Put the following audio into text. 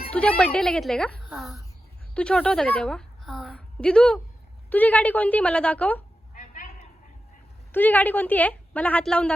तुझ्या बड्डेला घेतलंय का? तू छोटा होता का तेव्हा? दिदू, तुझी गाडी कोणती मला दाखव. तुझी गाडी कोणती आहे? मला हात लावून दाखव.